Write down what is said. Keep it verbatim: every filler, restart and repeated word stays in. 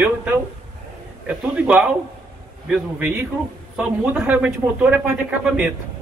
Então, é tudo igual, mesmo veículo, só muda realmente o motor e a parte de acabamento.